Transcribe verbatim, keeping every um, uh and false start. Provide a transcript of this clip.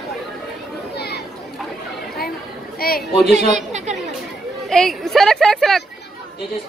Position. ए, सरक सरक सरक. जजेस.